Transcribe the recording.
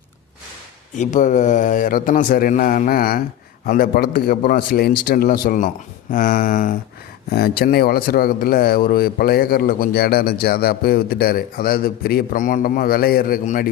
இப்போ ரத்னம் சார் என்னன்னா, அந்த படத்துக்கு அப்புறம் சில இன்சிடெண்ட்லாம் சொல்லணும். சென்னை வளசரவாக்கத்தில் ஒரு பல ஏக்கரில் கொஞ்சம் இடம் இருந்துச்சு, அதை அப்போயே விற்றுட்டார். அதாவது பெரிய பிரம்மாண்டமாக விலை ஏறுறதுக்கு முன்னாடி.